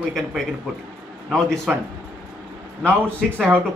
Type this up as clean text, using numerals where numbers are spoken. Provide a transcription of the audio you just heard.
We can put. Now this one. Now 6 I have to.